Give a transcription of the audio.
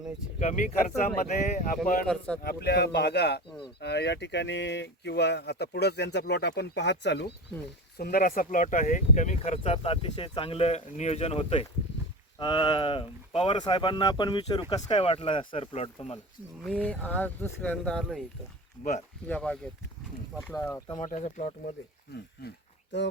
कमी खर्चामध्ये आपण खर्चात आपल्या उत्पन्न. बागा या ठिकाणी किंवा आता पुढंच यांचा प्लॉट आपण पाहत चालू. सुंदर असा प्लॉट आहे, कमी खर्चात अतिशय चांगलं नियोजन होतंय. पवार साहेबांना आपण विचारू, कसं काय वाटला सर प्लॉट तुम्हाला? मी आज दुसऱ्यांदा आलो इथं या बागेत, आपला टमाट्याच्या प्लॉटमध्ये. तर.